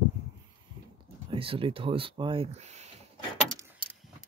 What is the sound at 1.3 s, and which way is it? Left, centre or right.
Speech, right.